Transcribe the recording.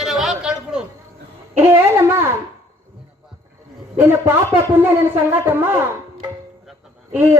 ಕಣ್ಕೊಡು. ಏನಮ್ಮ, ನಿನ್ನ ಪಾಪ ಪುಣ್ಯ ನಿನ್ನ ಸಂಗಟಮ್ಮ. ಈ.